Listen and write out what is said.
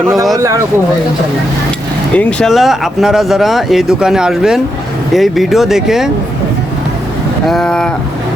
ধন্যবাদ। আরো কম হবে ইনশাল্লাহ। ইনশাল্লাহ আপনারা যারা এই দোকানে আসবেন, এই ভিডিও দেখে।